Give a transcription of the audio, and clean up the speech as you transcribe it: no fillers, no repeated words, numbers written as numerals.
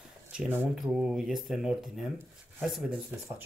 Ce înăuntru este în ordine. Hai să vedem să desfacem.